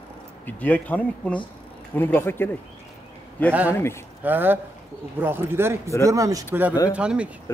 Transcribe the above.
Bir diyek tanımık bunu. Bunu bırakak gerek. Diyek tanımık. He, bırakır giderik. Biz görmemişik böyle birini tanımık.